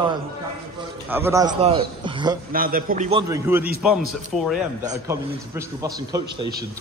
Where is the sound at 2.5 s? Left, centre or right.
Right.